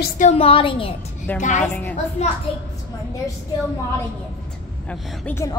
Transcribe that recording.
They're still modding it. Guys, They're modding it. Let's not take this one. They're still modding it. Okay. We can.